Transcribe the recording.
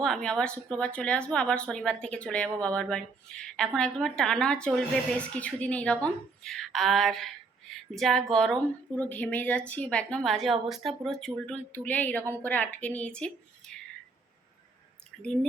আমি আবার শুক্রবার চলে আসবো, আবার শনিবার থেকে চলে যাবো বাবার বাড়ি। এখন একদম টানা চলবে বেশ কিছুদিন এইরকম। আর যা গরম, পুরো ঘেমে যাচ্ছি, একদম বাজে অবস্থা, পুরো চুল টুল তুলে এইরকম করে আটকে নিয়েছি। দিন দিন।